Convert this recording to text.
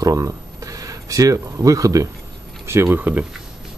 Все выходы.